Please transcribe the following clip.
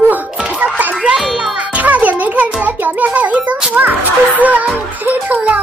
哇，像板砖一样啊！差点没看出来表面还有一层膜，这丝网也忒透亮。